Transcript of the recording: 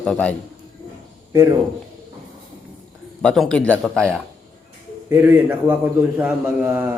To, tay. Pero, Batong kidlat to, tay, ah. Pero yan, nakuha ko doon sa mga.